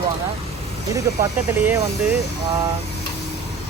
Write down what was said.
இதுக்கு பக்கத்துலேயே வந்து.